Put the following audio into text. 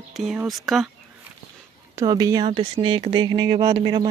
होती हैं उसका। तो अभी यहाँ पे स्नेक देखने के बाद मेरा मन।